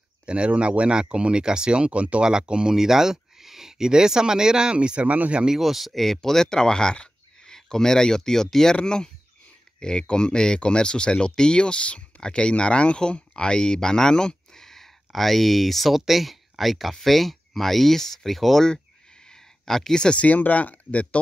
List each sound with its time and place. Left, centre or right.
0.3 s speech: right
1.4 s speech: right
2.2 s speech: right
2.7 s speech: centre
4.7 s speech: right
5.0 s speech: right
5.5 s speech: centre
5.9 s speech: centre
8.8 s speech: left
14.6 s speech: centre
19.6 s speech: centre
20.2 s speech: left